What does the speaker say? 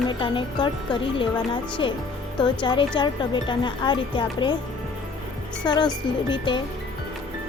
ટમેટાને cut કરી લેવાના છે. તો ચારે ચાર ટમેટાને આ રીતે આપણે સરસ રીતે.